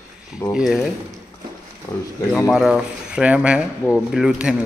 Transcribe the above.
ये है जो हमारा फ्रेम है वो ब्लूथिन।